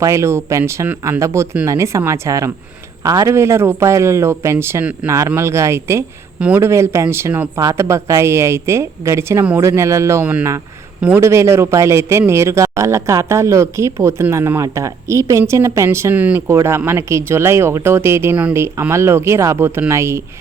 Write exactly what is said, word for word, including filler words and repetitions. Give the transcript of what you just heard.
రూపాయలు పెన్షన్ అందబోతుందని సమాచారం. ఆరు వేల రూపాయలలో పెన్షన్ నార్మల్గా అయితే, మూడు వేల పెన్షన్ పాత బకాయి అయితే, గడిచిన మూడు నెలల్లో ఉన్న మూడు వేల రూపాయలు అయితే నేరుగా వాళ్ళ ఖాతాల్లోకి పోతుందన్నమాట. ఈ పెంచిన పెన్షన్ని కూడా మనకి జూలై ఒకటవ తేదీ నుండి అమల్లోకి రాబోతున్నాయి.